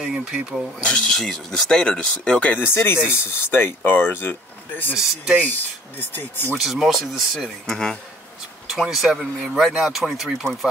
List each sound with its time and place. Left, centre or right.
0.0 s speech: centre
1.1 s speech: centre
1.8 s speech: centre
6.6 s speech: centre
7.6 s speech: centre
8.6 s speech: centre
10.4 s speech: centre